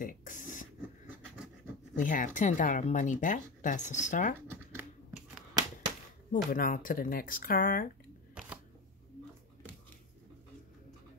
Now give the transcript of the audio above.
6. We have $10 money back. That's a start. Moving on to the next card.